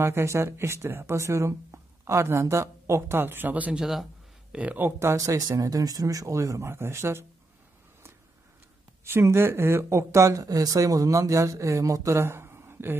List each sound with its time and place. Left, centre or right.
0.0 s speech: right
3.7 s a man's voice: centre
4.5 s speech: centre
4.8 s speech: right
9.0 s speech: right